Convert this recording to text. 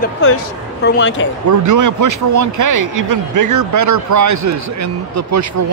The push for 1K. We're doing a push for 1K. Even bigger, better prizes in the push for